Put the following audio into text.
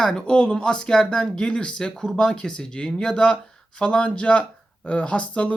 Yani oğlum askerden gelirse kurban keseceğim ya da falanca hastalığı.